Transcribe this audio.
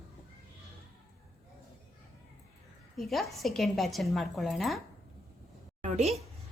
ಈಗ ಸೆಕೆಂಡ್ ಬ್ಯಾಚನ್ನು ಮಾಡ್ಕೊಳ್ಳೋಣ. ನೋಡಿ.